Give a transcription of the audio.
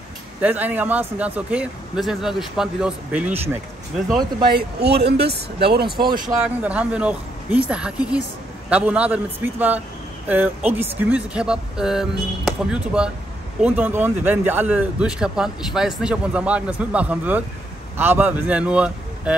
Der ist einigermaßen ganz okay. Wir sind jetzt mal gespannt, wie das aus Berlin schmeckt. Wir sind heute bei Uhr Imbiss, da wurde uns vorgeschlagen. Dann haben wir noch, wie hieß der, Hakikis? Da wo Nader mit Speed war. Ogis Gemüsekebab vom YouTuber und, und, und. Wir werden die alle durchklappern. Ich weiß nicht, ob unser Magen das mitmachen wird, aber wir sind ja nur